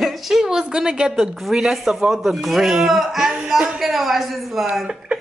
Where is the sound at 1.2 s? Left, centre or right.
Centre.